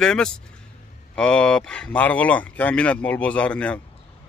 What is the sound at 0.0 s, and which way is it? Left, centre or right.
Speech, centre.